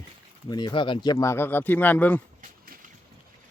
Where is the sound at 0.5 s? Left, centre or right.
Centre.